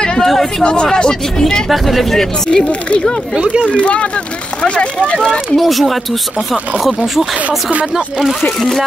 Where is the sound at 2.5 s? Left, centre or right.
Left.